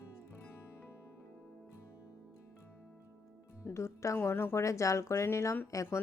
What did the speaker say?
দুধটা ঘন করে জাল করে নিলাম। এখন